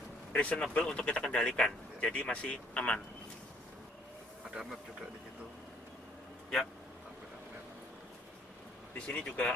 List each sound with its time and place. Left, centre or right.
0.3 s speech: centre
8.9 s speech: left